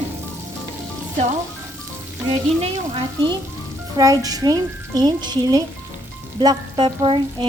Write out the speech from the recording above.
So, ready na yung ating fried shrimp in chili, black pepper,